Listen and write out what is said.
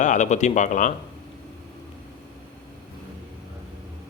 அதை பற்றியும் பார்க்கலாம்.